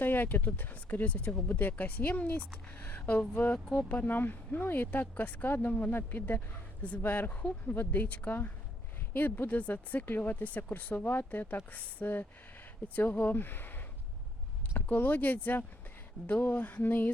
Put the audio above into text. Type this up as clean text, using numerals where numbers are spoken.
Стоять, тут, скоріше за всього, буде якась ємність вкопана. Ну і так каскадом вона піде зверху, водичка, і буде зациклюватися, курсувати так з цього колодязя до низу.